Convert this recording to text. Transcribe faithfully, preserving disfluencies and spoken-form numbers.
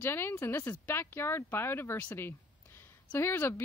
Jennings, and this is Backyard Biodiversity. So here's a